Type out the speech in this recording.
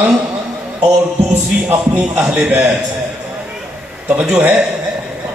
और दूसरी अपनी अहले बैत। तवज्जो है।